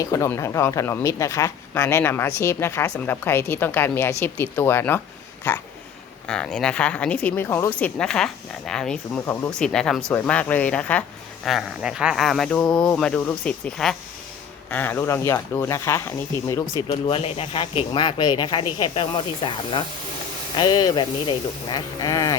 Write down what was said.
ขนมถังทองถนอมมิตรนะคะ มาแนะนำอาชีพนะคะสำหรับใครที่ต้องการมีอาชีพติดตัวเนาะค่ะ นี่นะคะ อันนี้ฝีมือของลูกศิษย์นะคะนะอันนี้ฝีมือของลูกศิษย์นะทำสวยมากเลยนะคะ นะคะมาดูลูกศิษย์สิคะ ลูกลองหยอดดูนะคะ อันนี้ฝีมือลูกศิษย์ล้วนๆเลยนะคะ เก่งมากเลยนะคะ นี่แค่แป้งหม้อที่3เนาะ เออ แบบนี้เลยลูกนะ